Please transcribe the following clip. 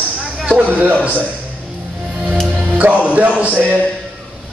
So what did the devil say? Called the devil said,